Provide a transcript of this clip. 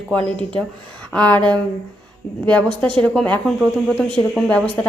কোয়ালিটিটাও। আর ব্যবস্থা সেরকম এখন প্রথম প্রথম সেরকম ব্যবস্থাটা।